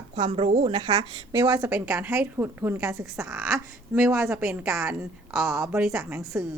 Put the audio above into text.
ความรู้นะคะ ไม่ว่าจะเป็นการให้ทุนการศึกษา ไม่ว่าจะเป็นการ บริจาคหนังสือ